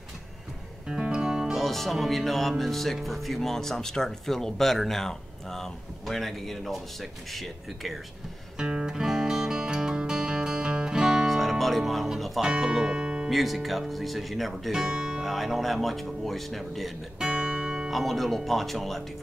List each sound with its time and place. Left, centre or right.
0.8 s music: centre
1.6 s speech: centre
8.5 s music: centre
11.2 s music: centre
13.3 s speech: centre
14.7 s guitar: centre
15.2 s speech: centre
17.2 s music: centre
17.8 s speech: centre